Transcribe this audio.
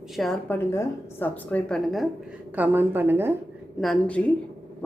Share பண்ணுங்கள், subscribe பண்ணுங்கள், comment பண்ணுங்கள். நன்றி.